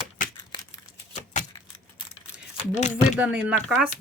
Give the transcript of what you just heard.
Був виданий наказ.